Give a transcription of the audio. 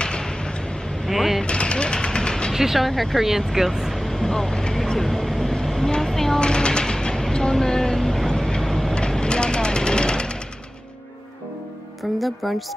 What? She's showing her Korean skills. Oh, me too. 안녕하세요. 저는 리아나예요. From the brunch